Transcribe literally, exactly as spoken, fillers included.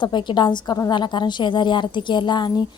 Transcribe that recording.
मस्तपैकी डान्स करून झाला, कारण शेजारी आरती केला आणि.